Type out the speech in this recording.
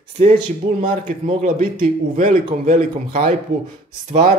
Sljedeći bull market mogla biti u velikom, velikom hajpu, stvarno.